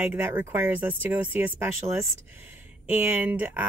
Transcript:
That requires us to go see a specialist. And